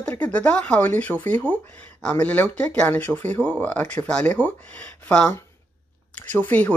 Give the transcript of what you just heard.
كده ده حاولي شوفيه، اعملي له check، يعني شوفيه واكشفي عليه. شوفيه.